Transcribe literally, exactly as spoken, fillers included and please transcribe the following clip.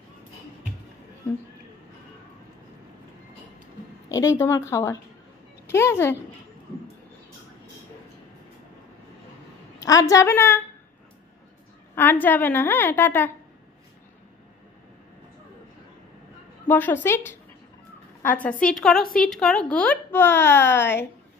এটাই তোমার খাবার, ঠিক আছে? আর যাবে না, আর যাবে না। হ্যাঁ, টাটা। বসো, সিট। আচ্ছা, সিট করো, সিট করো। Good boy.